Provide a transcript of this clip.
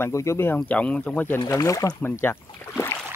Bạn cô chú biết không, trọng trong quá trình rau nhút á, mình chặt.